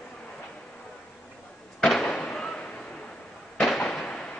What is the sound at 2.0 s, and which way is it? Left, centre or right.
Fireworks, centre.